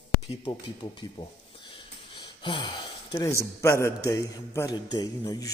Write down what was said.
People, people, people. Today's a better day, better day. You know,